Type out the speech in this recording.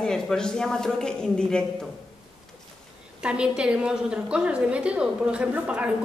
Es, por eso se llama trueque indirecto. También tenemos otras cosas de método, por ejemplo, pagar en